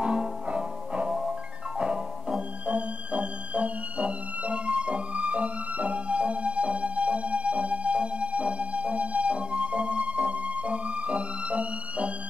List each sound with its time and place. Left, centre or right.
0.0 s music: right
2.6 s music: right